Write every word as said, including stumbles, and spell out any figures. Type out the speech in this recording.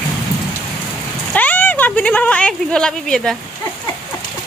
Eh, klambine mama ek dienggo lapi piye ta?